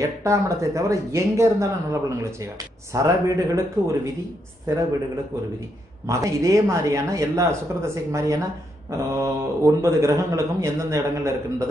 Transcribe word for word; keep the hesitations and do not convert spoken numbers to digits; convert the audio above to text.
எட்டாம் இடத்தை தவிர எங்கே இருந்தாலும் நல்ல பலன்களை செய்வார். சர வீடுகளுக்கு ஒரு விதி, ஸ்திர வீடுகளுக்கு ஒரு விதி. மக இதே மாதிரியான எல்லா சுக்கிரதசைக்கு மாதிரியான ஒன்பது கிரகங்களுக்கும் எந்தெந்த இடங்கள்ல இருக்கின்றது.